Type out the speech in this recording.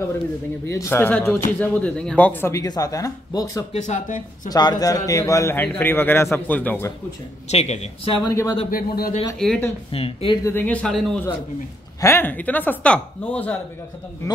Cover भी दे देंगे भैया, जिसके साथ जो चीज है वो दे देंगे। बॉक्स सभी के साथ है ना? बॉक्स सबके साथ है, charger, cable, hand free वगैरह सब कुछ दोगे। सब कुछ है। ठीक है जी। 7 के बाद अपग्रेड मॉडल आ जाएगा 8, 8 दे देंगे 9,500 रुपए में। है इतना सस्ता? 9,000 रुपए का खत्म।